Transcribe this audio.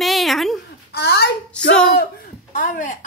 Man. I go.